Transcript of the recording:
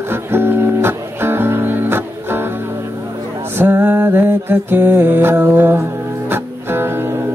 さあ出かけよう。